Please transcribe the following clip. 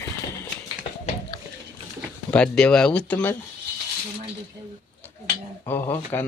ભાત દેવા આવું જ તમારે? ઓહો, કાન.